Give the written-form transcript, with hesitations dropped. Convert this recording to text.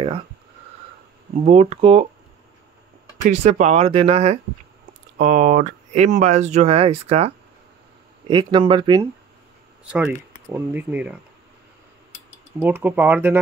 Board को फिर से पावर देना है और एम बायस जो है इसका 1 number pin, sorry phone दिख नहीं रहा था, बोर्ड को पावर देना।